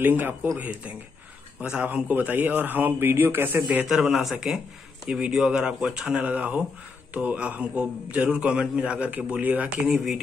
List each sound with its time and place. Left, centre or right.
0.0 s a man's voice: right
4.2 s a man's voice: centre; by 9.7 s right